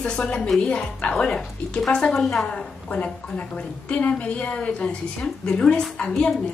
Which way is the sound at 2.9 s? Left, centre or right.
Left.